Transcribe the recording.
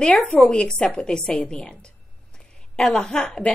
Therefore, we accept what they say in the end.